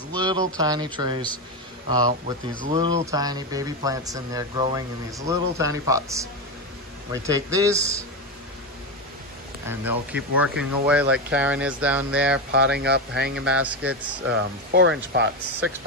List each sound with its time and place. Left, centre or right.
0.1 s a sound: centre
0.6 s speech: centre
2.6 s speech: right
3.1 s speech: centre
7.2 s speech: centre
9.7 s speech: centre
12.4 s speech: right